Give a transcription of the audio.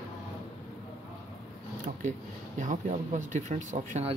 Okay, यहाँ पे आपके पास डिफरेंट ऑप्शन आ।